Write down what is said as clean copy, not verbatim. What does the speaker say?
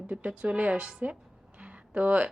বিদ্যুৎটা চলে আসছে। তো।